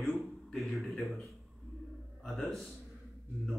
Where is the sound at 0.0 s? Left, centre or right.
Centre.